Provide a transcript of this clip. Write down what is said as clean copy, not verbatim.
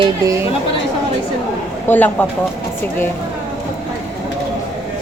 Baby. Wala pa na isang raisin mo. Kulang pa po. Sige.